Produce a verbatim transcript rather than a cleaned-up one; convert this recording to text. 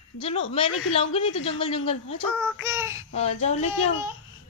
चलो मैं नहीं खिलाऊंगी, नहीं तो जंगल जंगल। हाँ जाओ, हाँ जाओ लेके आओ।